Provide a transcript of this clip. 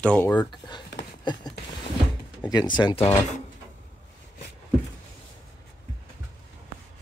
Don't work. They're getting sent off.